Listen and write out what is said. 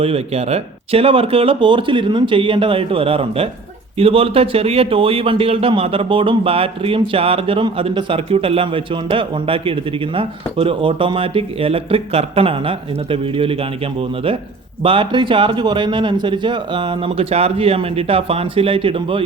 വെക്കാറ്. ചില വർക്കുകൾ പോർച്ചിലിരുന്നും ചെയ്യേണ്ടതായിട്ട് വരാറുണ്ട്. ഇതുപോലത്തെ ചെറിയ ടോയ് വണ്ടികളുടെ മദർ ബോർഡും ബാറ്ററിയും ചാർജറും അതിന്റെ സർക്യൂട്ടെല്ലാം വെച്ചുകൊണ്ട് ഉണ്ടാക്കിയെടുത്തിരിക്കുന്ന ഒരു ഓട്ടോമാറ്റിക് ഇലക്ട്രിക് കർട്ടനാണ് ഇന്നത്തെ വീഡിയോയിൽ കാണിക്കാൻ പോകുന്നത്. ബാറ്ററി ചാർജ് കുറയുന്നതിനനുസരിച്ച് നമുക്ക് ചാർജ് ചെയ്യാൻ വേണ്ടിയിട്ട് ആ ഫാൻസി ലൈറ്റ് ഇടുമ്പോൾ.